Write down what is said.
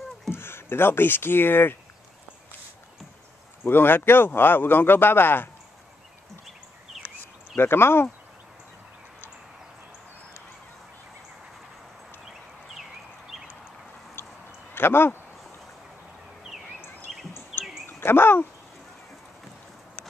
Now don't be scared. We're going to have to go. All right, we're going to go bye-bye. But come on. Come on. Come on.